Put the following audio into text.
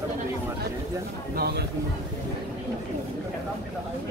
Una residencia. No.